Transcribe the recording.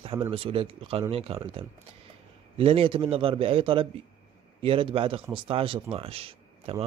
تتحمل المسؤولية القانونية كاملة. لن يتم النظر بأي طلب يرد بعد 15/12، تمام.